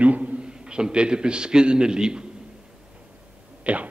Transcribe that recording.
Nu, som dette beskedne liv er.